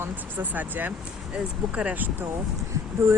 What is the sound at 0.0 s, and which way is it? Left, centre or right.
Speech, right.